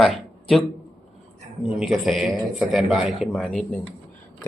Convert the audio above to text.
จึ๊ก นี่มีกระแส standby ขึ้นมานิดนึง